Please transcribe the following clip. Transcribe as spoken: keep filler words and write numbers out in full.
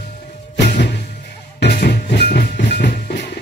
(no speech)